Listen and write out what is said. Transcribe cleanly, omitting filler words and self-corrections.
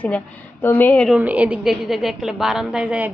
না। তো মেহেরুন এদিক দেখতে দেখতে একটা বারান্দায় যায়।